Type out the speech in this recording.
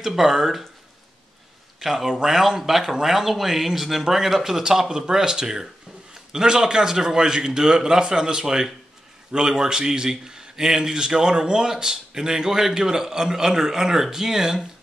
The bird kind of around, back around the wings, and then bring it up to the top of the breast here. And there's all kinds of different ways you can do it, but I found this way really works easy. And you just go under once, and then go ahead and give it a under, under, under again.